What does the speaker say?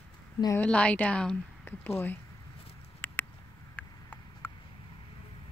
No, lie down. Good boy.